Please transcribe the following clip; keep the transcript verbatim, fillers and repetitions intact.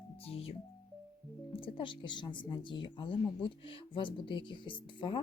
дію. Це теж якийсь шанс на дію, але, мабуть, у вас буде якихось два.